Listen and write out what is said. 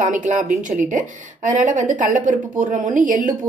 காமிக்கலாம் அப்படின்னு சொல்லிட்டு. அதனால வந்து கடலப்பருப்பு பூர்ணம் ஒன்று, எள்ளு.